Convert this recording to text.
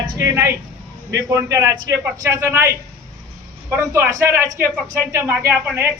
राजकीय नाही, मी कोणत्या राजकीय पक्षाचा नाही, परंतु अशा राजकीय पक्षांच्या मागे आपण एक.